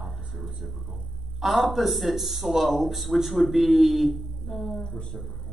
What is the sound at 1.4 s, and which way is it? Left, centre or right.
Speech, centre.